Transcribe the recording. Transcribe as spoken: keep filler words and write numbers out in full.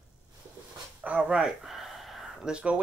All right, let's go.